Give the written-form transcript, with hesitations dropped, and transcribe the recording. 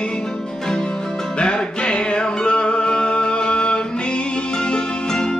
That a gambler needs.